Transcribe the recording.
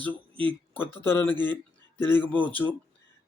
ఈ కొత్త తరానికి తెలియకపోవచ్చు.